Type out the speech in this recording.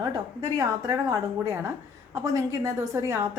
കേട്ടോ. ഇതൊരു യാത്രയുടെ കാർഡും കൂടിയാണ്. അപ്പോൾ നിങ്ങൾക്ക് ഇന്നേ ദിവസം ഒരു യാത്ര